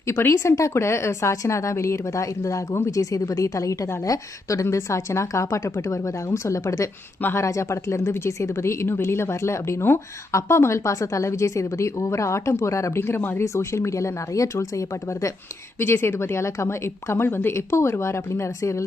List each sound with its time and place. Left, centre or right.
0.2 s a woman's voice: left
13.0 s speech: left
13.4 s a woman's voice: left
15.8 s speech: left